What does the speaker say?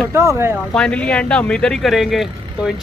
छोटा हो गया यार। फाइनली एंड हम इधर ही करेंगे तो।